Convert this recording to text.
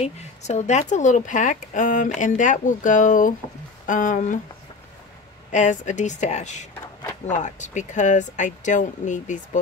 So that's a little pack, and that will go as a destash lot because I don't need these books.